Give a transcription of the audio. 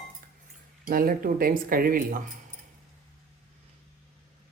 நல்லா 2 டைம்ஸ் கழுவிடலாம்.